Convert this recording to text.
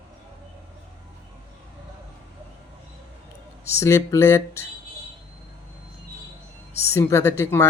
Sleep late, sympathetic.